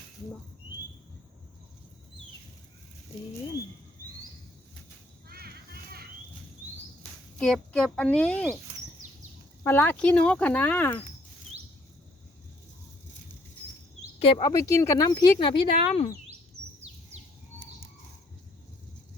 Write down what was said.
เห็นบ่ เต็ม เก็บอันนี้ มะระขี้นกอะนะ เก็บเอาไปกินกับน้ำพริกนะพี่ดำ